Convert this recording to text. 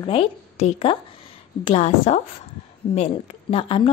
Right, take a glass of milk. Now I'm not